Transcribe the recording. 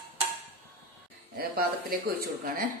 പാത്രത്തിലേക്ക് ഒഴിച്ചു കൊടുക്കുകയാണ്.